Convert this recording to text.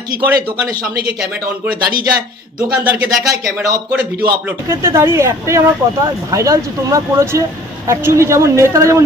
কি করে দোকানের সামনে গিয়ে ক্যামেরাটা অন করে দাঁড়িয়ে যায়, দোকানদারকে দেখায়, ক্যামেরা অফ করে ভিডিও আপলোড। এক্ষেত্রে দাঁড়িয়ে একটাই আমার কথা, ভাইরাল যে তোমরা করেছে, অ্যাকচুয়ালি যেমন নেতারা যেমন।